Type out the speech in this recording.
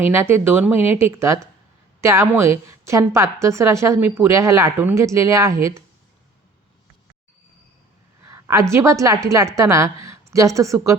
महिना ते 2 महिने टिकतात. त्यामुळे छान पातळसर अशा मी पुऱ्या ह्या लाटून घेतलेल्या आहेत. अजिबात लाटी लाटताना जास्त सुकं.